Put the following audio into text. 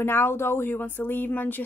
Ronaldo, who wants to leave Manchester.